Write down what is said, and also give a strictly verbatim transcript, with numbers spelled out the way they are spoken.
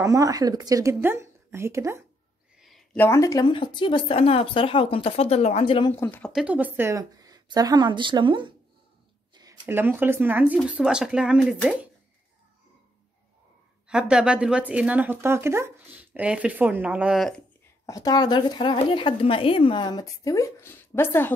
طعمها أحلى بكتير جدا اهي كده. لو عندك ليمون حطيه، بس أنا بصراحة كنت أفضل لو عندي ليمون كنت حطيته، بس بصراحة ما عنديش ليمون، الليمون خلص من عندي. بصوا بقى شكلها عامل إزاي. هبدأ بقى دلوقتي إيه ان أنا احطها كده في الفرن، على احطها على درجه حرارة عالية لحد ما إيه ما, ما تستوي. بس هحط.